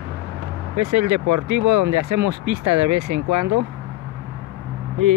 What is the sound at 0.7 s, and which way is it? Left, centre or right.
Speech, right.